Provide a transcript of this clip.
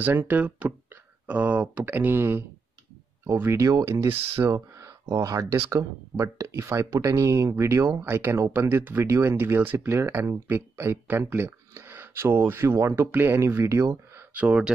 Doesn't put any video in this hard disk, but if I put any video, I can open this video in the VLC player and I can play. So if you want to play any video, so just